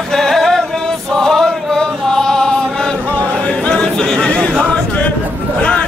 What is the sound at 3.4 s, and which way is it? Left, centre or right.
Chatter, centre.